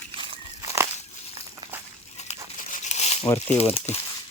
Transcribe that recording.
वरती वरती.